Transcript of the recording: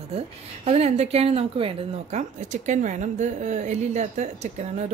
അതിനെന്തൊക്കെയാണ് നമുക്ക് വേണ്ടതെന്ന് നോക്കാം. ചിക്കൻ വേണം. ഇത് എല്ലില്ലാത്ത ചിക്കനാണ്. ഒരു